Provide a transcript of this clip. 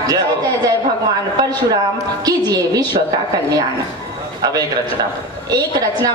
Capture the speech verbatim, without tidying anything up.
जय हो। जय जय भगवान परशुराम, कीजिए विश्व का कल्याण। अब एक रचना। एक रचना।